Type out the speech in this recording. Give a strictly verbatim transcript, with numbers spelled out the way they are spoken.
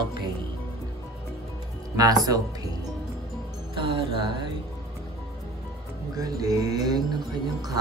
Pain. Muscle pain. Taray. Ang galing ng kanyang.